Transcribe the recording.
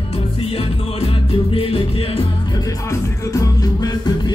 Just see I know that you really care. Every obstacle come, you well prepared.